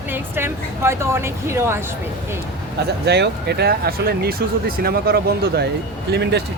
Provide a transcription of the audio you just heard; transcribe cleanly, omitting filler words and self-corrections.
Next time হয়তো অনেক hero আসবে। এই। আচ্ছা, যাই হোক, এটা আসলে নিশু যদি সিনেমা করা বন্ধ দেয়, ফিল্ম ইন্ডাস্ট্রি।